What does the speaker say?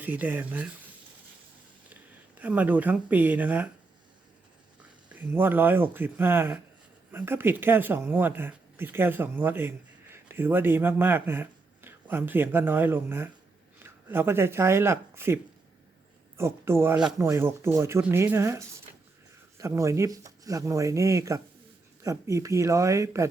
สีแดงนะ ถ้ามาดูทั้งปีนะฮะ ถึงงวด165มันก็ผิดแค่2งวดนะผิดแค่2งวดเอง ถือว่าดีมากๆนะฮะ ความเสี่ยงก็น้อยลงนะ เราก็จะใช้หลัก10 6ตัวหลักหน่วย6ตัวชุดนี้นะฮะ หลักหน่วยนี่กับ EP 108